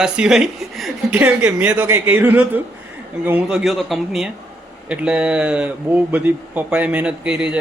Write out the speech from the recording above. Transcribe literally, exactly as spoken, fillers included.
સિવાય, કેમ કે મેં તો કંઈ કર્યું નહોતું, કેમ કે હું તો ગયો તો કંપનીએ. એટલે બહુ બધી પપ્પાએ મહેનત કરી છે.